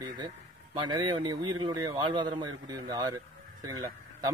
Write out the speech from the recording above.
நிறைய உயிர்களுடைய வாழ்வாதாரமாக இருக்கக்கூடிய இந்த ஆறு, சரிங்களா?